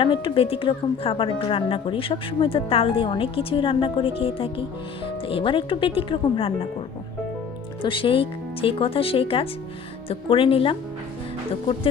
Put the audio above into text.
একটু ব্যতিক্রম খাবার একটু রান্না করি। সব সময় তো তাল দিয়ে অনেক কিছুই রান্না করে খেয়ে থাকি, তো এবার একটু ব্যতিক্রম রান্না করব। তো সেই কথা সেই কাজ তো করে নিলাম। তো করতে